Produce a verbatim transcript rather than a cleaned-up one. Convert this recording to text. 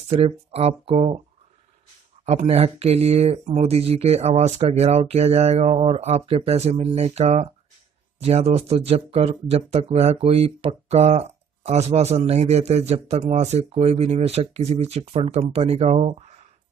सिर्फ आपको अपने हक के लिए मोदी जी के आवास का घेराव किया जाएगा और आपके पैसे मिलने का। जी हाँ दोस्तों, जब कर जब तक वह कोई पक्का आश्वासन नहीं देते, जब तक वहाँ से कोई भी निवेशक किसी भी chit fund company का हो।